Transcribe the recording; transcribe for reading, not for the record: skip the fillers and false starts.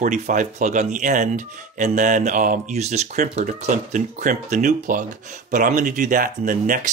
45 plug on the end, and then use this crimper to crimp the new plug. But I'm going to do that in the next